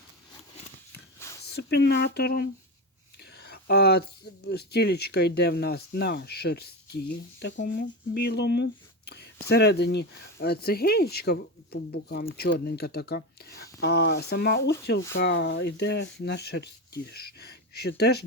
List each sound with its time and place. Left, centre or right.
1.5 s speech: left